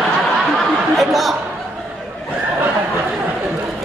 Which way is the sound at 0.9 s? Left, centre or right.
Centre.